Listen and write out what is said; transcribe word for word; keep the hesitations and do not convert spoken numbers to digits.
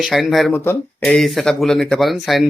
শাহিন ভাইয়ের মতন এই সেট গুলো নিতে পারেন। শাহিন।